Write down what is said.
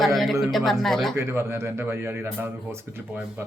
കുറ്റം പറഞ്ഞല്ല. കുറേ പേര് പറഞ്ഞായിരുന്നു എന്റെ വയ്യാഴി രണ്ടാമത് ഹോസ്പിറ്റലിൽ പോയപ്പോൾ.